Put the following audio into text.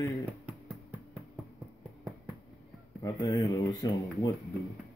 Right there, she don't know what to do.